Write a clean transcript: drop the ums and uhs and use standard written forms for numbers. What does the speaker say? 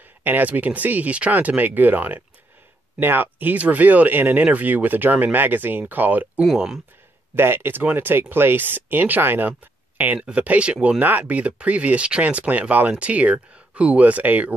And as we can see, he's trying to make good on it. Now, he's revealed in an interview with a German magazine called UM that it's going to take place in China, and the patient will not be the previous transplant volunteer who was a